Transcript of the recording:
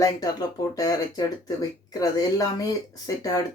பிளைண்டரில் போட்டு அரைச்சி எடுத்து வைக்கிறது எல்லாமே செட்டாக எடுத்து.